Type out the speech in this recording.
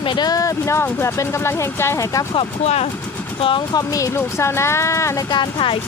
แม่เด้อพี่น้อง เพื่อเป็นกำลังแฮงใจให้กับครอบครัวของคอมมี่ลูกชาวนาในการถ่าย